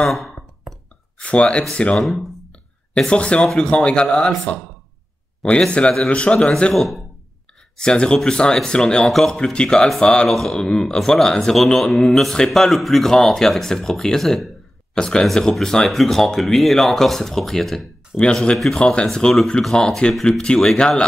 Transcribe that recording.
1 fois epsilon est forcément plus grand ou égal à alpha. Vous voyez, c'est le choix de 1, 0. Si 1, 0 plus 1 epsilon est encore plus petit que alpha, alors voilà, 1, 0 ne serait pas le plus grand entier avec cette propriété. Parce que 1, 0 plus 1 est plus grand que lui, et là encore cette propriété. Ou bien j'aurais pu prendre 1, 0 le plus grand entier plus petit ou égal.